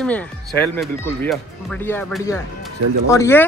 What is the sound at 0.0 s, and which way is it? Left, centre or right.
Speech, centre.